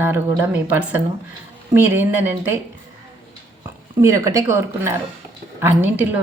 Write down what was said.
కూడా మీ పర్సను. మీరేందనంటే మీరు ఒకటే కోరుకున్నారు అన్నింటిలో.